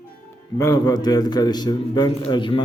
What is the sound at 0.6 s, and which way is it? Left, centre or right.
A man's voice, centre.